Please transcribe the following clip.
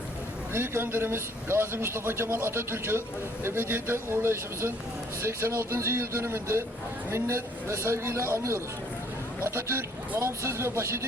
Büyük önderimiz Gazi Mustafa Kemal Atatürk'ü ebediyete uğurlayışımızın 86. yıl dönümünde minnet ve saygıyla anıyoruz. Atatürk bağımsız ve başıdik.